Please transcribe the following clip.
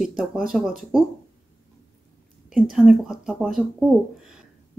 있다고 하셔가지고 괜찮을 것 같다고 하셨고.